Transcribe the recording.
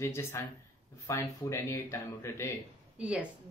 They just find food any time of the day. Yes.